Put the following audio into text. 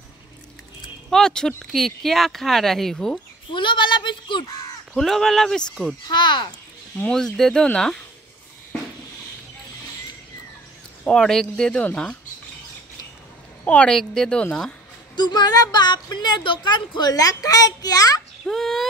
ओ छुटकी, क्या खा रही हूँ? फूलों वाला बिस्कुट। फूलों वाला बिस्कुट? हाँ। मुझ दे दो ना, और एक दे दो ना, और एक दे दो ना। तुम्हारा बाप ने दुकान खोला है क्या?